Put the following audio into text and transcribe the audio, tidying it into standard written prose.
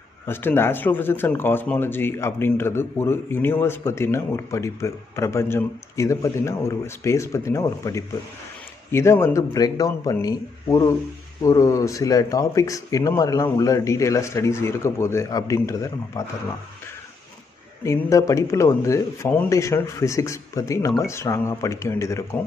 First இந்த astrophysics and cosmology அப்படின்றது ஒரு யூனிவர்ஸ் பற்றின ஒரு படிப்பு, பிரபஞ்சம் இதை பற்றின ஒரு ஸ்பேஸ் பற்றின ஒரு படிப்பு. இதை வந்து பிரேக் டவுன் பண்ணி ஒரு சில டாபிக்ஸ் என்ன மாதிரிலாம் உள்ள டீட்டெயிலாக ஸ்டடீஸ் இருக்க போகுது அப்படின்றத நம்ம பார்த்துடலாம். இந்த படிப்பில் வந்து ஃபவுண்டேஷனல் ஃபிசிக்ஸ் பற்றி நம்ம ஸ்ட்ராங்காக படிக்க வேண்டியது இருக்கும்.